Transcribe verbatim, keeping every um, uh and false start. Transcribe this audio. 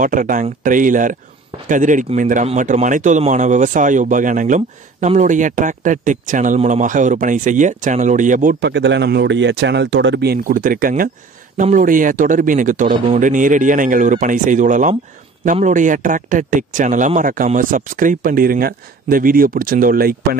Water tank, trailer, கதிரடிக்கும் இயந்திரம் மற்றும் அனைத்து விதமான விவசாய உபகரணங்களும் நம்மளுடைய tractor tech channel மூலமாக விற்பனை செய்ய சேனலுடைய போர்ட் பக்கத்தில் நம்மளுடைய சேனல் தொடர்பு எண் கொடுத்துருக்காங்க. நம்மளுடைய தொடர்பு எண்ணுக்கு தொடர்பு கொண்டு நேரடியாக நீங்கள் விற்பனை செய்து கொள்ளலாம். நம்மளுடைய டிராக்டர் டெக் சேனலை மறக்காமல் சப்ஸ்கிரைப் பண்ணிடுங்க. இந்த வீடியோ பிடிச்சிருந்தோ லைக் பண்ண.